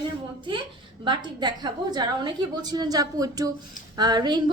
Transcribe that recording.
মধ্যে বাটিক দেখাবো। যারা অনেকেই বলছিলেন যে আপু একটু রেইনবো।